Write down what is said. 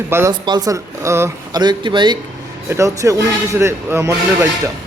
Bajaj Pulsar আরও একটি bike, এটা হচ্ছে 19-20-এর মডেলের বাইকটা।